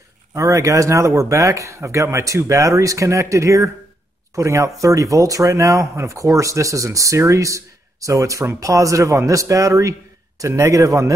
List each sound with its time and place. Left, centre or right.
0.3 s speech: right